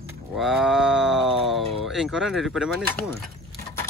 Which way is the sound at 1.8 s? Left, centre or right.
Centre.